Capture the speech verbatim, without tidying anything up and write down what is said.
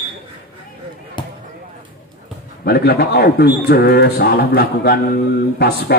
Balik ke lapang, oh Benjo salah melakukan pas.